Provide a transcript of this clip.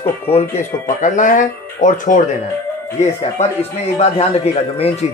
इसको खोल के इसको पकड़ना है और छोड़ देना है, ये इसका है। पर इसमें एक बात ध्यान रखिएगा, जो मेन चीज।